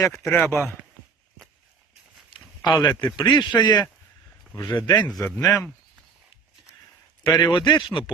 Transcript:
Як треба. Але теплішає вже день за днем. Періодично.